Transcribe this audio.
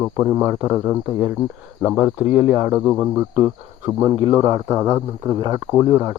Opening ಮಾಡ್ತಾರೆ. ಅದರಂತೆ ಎರಡು ನಂಬರ್ 3ಯಲ್ಲಿ ಆಡೋದು ಬಂದುಬಿಟ್ಟು ಶುಭ್ಮನ್ ಗಿಲ್ ಅವ್ರು ಆಡ್ತಾರೆ. ಅದಾದ ನಂತರ ವಿರಾಟ್ ಕೊಹ್ಲಿ ಅವ್ರು ಆಡ್ತಾರೆ.